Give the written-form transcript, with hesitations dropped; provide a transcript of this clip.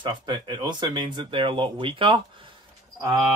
Stuff, but it also means that they're a lot weaker.